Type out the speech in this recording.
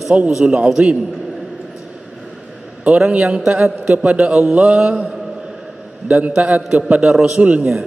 Fawzul azim. Orang yang taat kepada Allah dan taat kepada Rasulnya.